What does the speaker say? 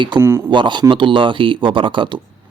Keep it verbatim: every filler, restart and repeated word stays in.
അലൈക്കും വറഹ്മത്തുള്ളാഹി വബറകാതുഹു.